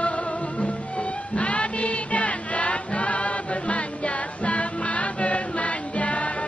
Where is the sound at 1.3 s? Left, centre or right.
Left.